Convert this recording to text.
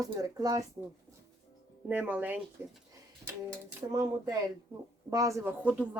Розміри класні, не маленькі. Сама модель, ну, базова, ходова.